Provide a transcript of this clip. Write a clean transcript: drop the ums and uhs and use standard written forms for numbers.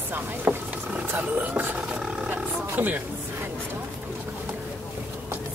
Let's have a look. Come here.